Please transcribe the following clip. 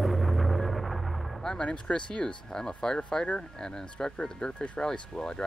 Hi, my name's Chris Hughes. I'm a firefighter and an instructor at the Dirtfish Rally School. I drive